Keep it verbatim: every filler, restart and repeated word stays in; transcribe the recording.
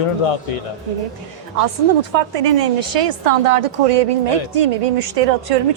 Gönül rahatlığıyla. Aslında mutfakta en önemli şey standardı koruyabilmek, Evet. değil mi? Bir müşteri atıyorum.